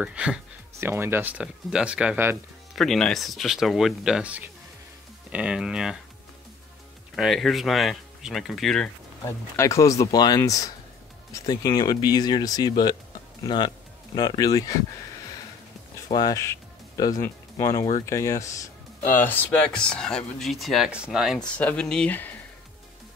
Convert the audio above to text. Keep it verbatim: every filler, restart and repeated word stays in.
It's the only desk desk I've had. It's pretty nice. It's just a wood desk, and yeah. All right, here's my here's my computer. I, I closed the blinds, thinking it would be easier to see, but not not really. Flash doesn't want to work, I guess. Uh, specs, I have a G T X nine seventy.